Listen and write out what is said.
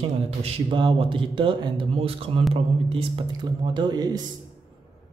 On the Toshiba water heater, and the most common problem with this particular model is